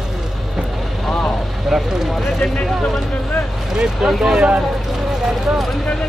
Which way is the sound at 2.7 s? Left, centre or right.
Centre.